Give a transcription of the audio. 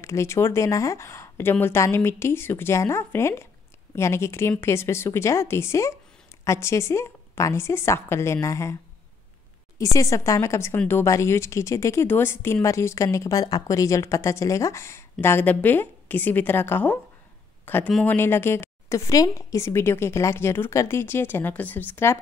के लिए छोड़ देना है। और जब मुल्तानी मिट्टी सूख जाए ना फ्रेंड, यानी कि क्रीम फेस पे सूख जाए, तो इसे अच्छे से पानी से साफ़ कर लेना है। इसे सप्ताह में कम से कम 2 बार यूज कीजिए। देखिए 2 से 3 बार यूज करने के बाद आपको रिजल्ट पता चलेगा, दाग धब्बे किसी भी तरह का हो ख़त्म होने लगेगा। तो फ्रेंड इस वीडियो को एक लाइक ज़रूर कर दीजिए, चैनल को सब्सक्राइब।